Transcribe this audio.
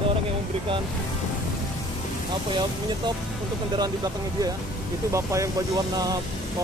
Orang yang memberikan apa ya, menyetop untuk kendaraan di belakangnya dia ya. Itu bapak yang baju warna.